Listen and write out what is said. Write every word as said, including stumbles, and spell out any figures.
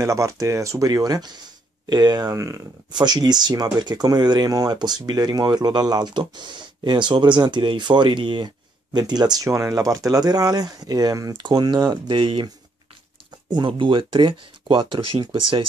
Nella parte superiore, eh, facilissima perché, come vedremo, è possibile rimuoverlo dall'alto. Eh, sono presenti dei fori di ventilazione nella parte laterale eh, con dei uno, due, tre, quattro, cinque, sei,